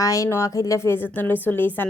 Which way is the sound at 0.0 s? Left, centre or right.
Left.